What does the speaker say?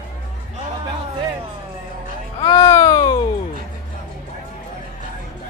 Oh!